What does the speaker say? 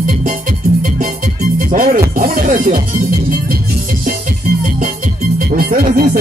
Sobres, vámonos recio. Ustedes dicen.